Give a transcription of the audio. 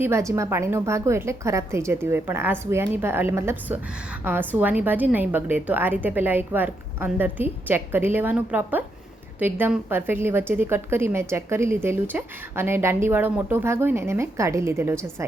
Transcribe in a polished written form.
ભાજીમાં પાણીનો ભાગ હોય એટલે ખરાબ થઈ જતી હોય, પણ આ સુયાની એટલે મતલબ સુવાની ભાજી નહીં બગડે. તો આ રીતે પહેલાં એકવાર અંદરથી ચેક કરી લેવાનું પ્રોપર. તો એકદમ પરફેક્ટલી વચ્ચેથી કટ કરી મેં ચેક કરી લીધેલું છે અને દાંડીવાળો મોટો ભાગ હોય ને એને મેં કાઢી લીધેલો છે સાઈડ.